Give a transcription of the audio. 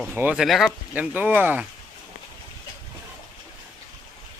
โอ้โห เสร็จแล้วครับเต็มตัว